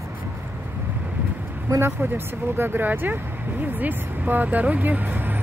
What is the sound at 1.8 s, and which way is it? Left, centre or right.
Speech, right.